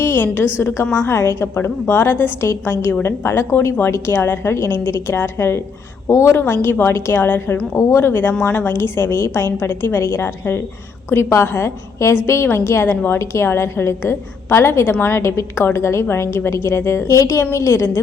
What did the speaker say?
என்று சுருக்கமாக அழைக்கப்படும் பாரத ஸ்டேட் வங்கியுடன் பல கோடி வாடிக்கையாளர்கள் இணைந்திருக்கிறார்கள். ஒவ்வொரு வங்கி வாடிக்கையாளர்களும் ஒவ்வொரு விதமான வங்கி சேவையை பயன்படுத்தி வருகிறார்கள். குறிப்பாக SBI வங்கி அதன் வாடிக்கையாளர்களுக்கு பல விதமான டெபிட் கார்டுகளை வழங்கி வருகிறது. ATM-இல் இருந்து.